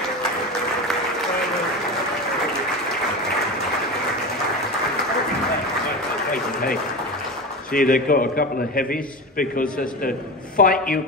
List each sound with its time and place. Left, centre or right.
7.7 s a man's voice: left